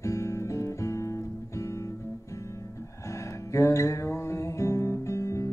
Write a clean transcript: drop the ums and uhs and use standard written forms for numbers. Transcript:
Qu'avez-vous?